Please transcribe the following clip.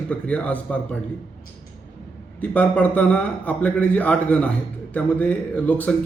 प्रक्रिया आज पार पाडली. ती पार पाडताना आपल्याकडे जे 8 गण आहेत त्यामध्ये लोकसंख्या.